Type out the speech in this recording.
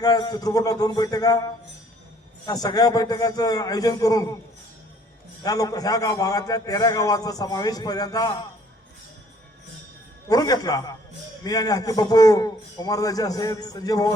चित्रकूटला दोन बैठका, या सगळ्या बैठकाचं आयोजन करून ह्या गाव भागातल्या 13 गावाचा समावेश पहिल्यांदा करून घेतला. मी आणि हकीम बापू कुमारदाजी असेल, संजय भाऊ.